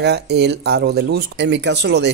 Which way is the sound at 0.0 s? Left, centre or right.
Right.